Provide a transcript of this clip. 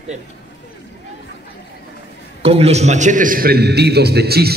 Con los machetes prendidos de chispa.